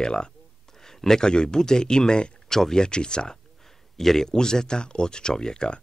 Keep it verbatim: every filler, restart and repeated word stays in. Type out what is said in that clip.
Neka joj bude ime čovječica, jer je uzeta od čovjeka.